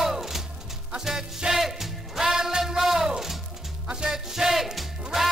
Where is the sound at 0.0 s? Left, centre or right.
Centre.